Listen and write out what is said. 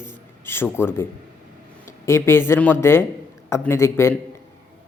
Show করবে। এই পেজের মধ্যে আপনি দেখবেন।